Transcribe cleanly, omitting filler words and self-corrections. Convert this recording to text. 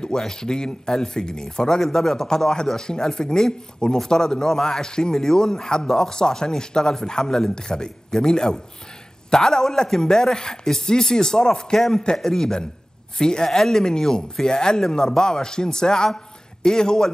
21,000 جنيه. فالراجل ده بيتقاضى 21,000 جنيه، والمفترض ان هو معاه 20 مليون حد أقصى عشان يشتغل في الحملة الانتخابية. جميل قوي. تعال أقول لك امبارح السيسي صرف كام تقريبا في أقل من يوم، في أقل من 24 ساعة. إيه هو؟